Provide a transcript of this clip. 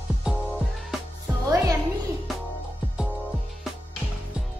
So yummy.